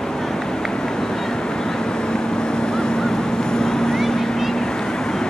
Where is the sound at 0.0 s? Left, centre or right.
Centre.